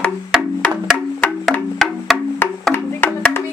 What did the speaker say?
Hindi ko na.